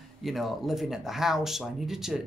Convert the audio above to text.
you know, living at the house. So I needed to